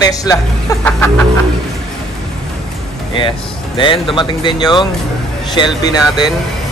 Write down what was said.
Tesla. Yes. Then, dumating din yung Shelby natin.